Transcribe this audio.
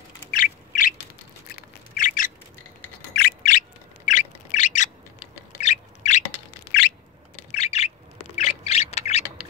(no speech)